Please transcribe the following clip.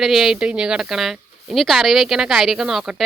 ആയിട്ട് ഇനി കിടക്കണേ. ഇനി കറി വെക്കണ കാര്യമൊക്കെ നോക്കട്ടെ.